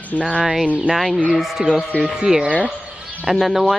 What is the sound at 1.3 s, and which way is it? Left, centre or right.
Speech, centre.